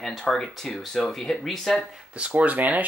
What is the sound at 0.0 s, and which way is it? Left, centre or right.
Speech, centre.